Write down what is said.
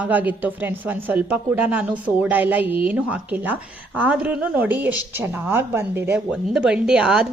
ಚೆನ್ನಾಗಾಗಿತ್ತು ಫ್ರೆಂಡ್ಸ್. ಒಂದು ಸ್ವಲ್ಪ ಕೂಡ ನಾನು ಸೋಡಾ ಎಲ್ಲ ಏನೂ ಹಾಕಿಲ್ಲ, ಆದ್ರೂ ನೋಡಿ ಎಷ್ಟು ಚೆನ್ನಾಗಿ ಬಂದಿದೆ. ಒಂದು ಬಂಡಿ ಆದ.